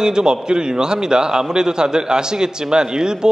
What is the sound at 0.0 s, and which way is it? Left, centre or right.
A man's voice, right.